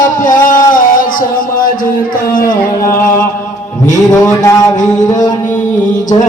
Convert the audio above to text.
આપ્યા સમજ તણા, વીરોના વીરની.